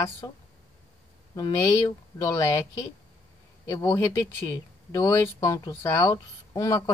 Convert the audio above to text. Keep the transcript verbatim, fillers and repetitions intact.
No meio do leque, eu vou repetir dois pontos altos, uma